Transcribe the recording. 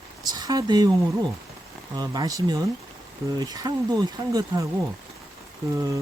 차 대용으로 마시면 그 향도 향긋하고 그